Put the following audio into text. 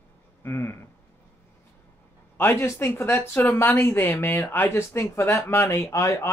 I just think for that sort of money there, man, I just think for that money, I